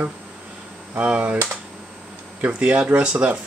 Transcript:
Give the address of that.